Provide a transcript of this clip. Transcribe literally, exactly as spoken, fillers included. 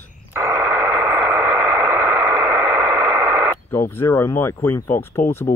Golf Zero Mike Queen Fox Portable.